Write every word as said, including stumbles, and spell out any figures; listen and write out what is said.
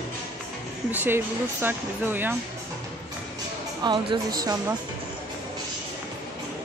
Bir şey bulursak bize uyan alacağız inşallah.